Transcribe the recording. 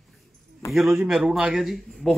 ये लो जी, मैरून आ गया जी। बहुत।